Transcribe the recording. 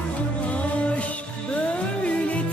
Aşk böyle.